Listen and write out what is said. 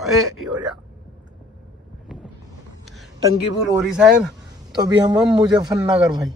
टंकी फुल हो रही शायद। तो अभी हम मुजफ्फरनगर भाई।